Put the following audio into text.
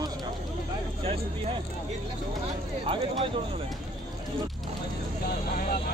क्या स्थिति है आगे तुम्हारे जोड़े जोड़े?